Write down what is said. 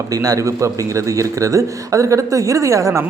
அப்படின்னு அறிவிப்பு அப்படிங்கிறது இருக்கிறது. அதற்கடுத்து இறுதியாக நம்ம